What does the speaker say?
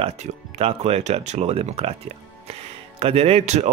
Takva je Churchillova demokratija. Kada je reč